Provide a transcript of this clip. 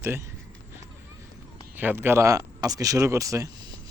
ক্ষেত গাড়া আজকে শুরু করছে।